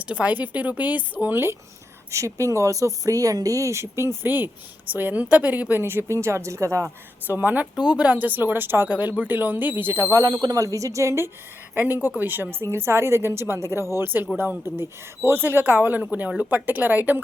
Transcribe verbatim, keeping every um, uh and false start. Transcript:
Five fifty rupees only. Shipping also free అండి, shipping free. So ఎంత పెరిగిపోయినాయి shipping ఛార్జీలు కదా. సో మన టూ బ్రాంచెస్లో కూడా స్టాక్ అవైలబిలిటీలో ఉంది. విజిట్ అవ్వాలనుకున్న వాళ్ళు విజిట్ చేయండి. అండ్ ఇంకొక విషయం, సింగిల్ సారీ దగ్గర నుంచి మన దగ్గర హోల్సేల్ కూడా ఉంటుంది. హోల్సేల్గా కావాలనుకునే వాళ్ళు పర్టికులర్ ఐటమ్.